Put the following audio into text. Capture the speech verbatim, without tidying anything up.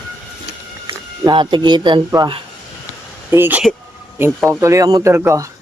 Natikitan pa. Tikit. Impound tuloy ang motor ko.